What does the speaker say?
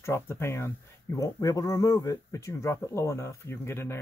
Drop the pan. You won't be able to remove it, but you can drop it low enough you can get in there.